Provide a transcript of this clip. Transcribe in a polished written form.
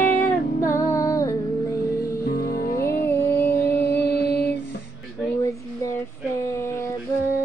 Families. With their families.